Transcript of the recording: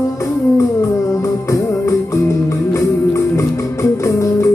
प्यार की पुकार।